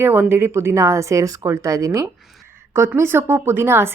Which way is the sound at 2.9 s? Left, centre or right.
Right.